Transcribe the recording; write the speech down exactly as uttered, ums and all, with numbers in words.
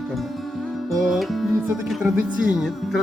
Е, І це такі традиційні.